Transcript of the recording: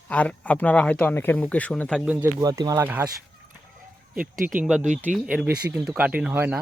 আর আপনারা হয়তো অনেকের মুখে শুনে থাকবেন যে গুয়াতেমালা ঘাস একটি কিংবা দুইটি, এর বেশি কিন্তু কাটিং হয় না।